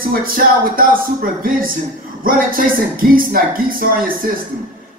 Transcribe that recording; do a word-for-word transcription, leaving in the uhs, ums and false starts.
To a child without supervision. Running chasing geese, now geese are in your system.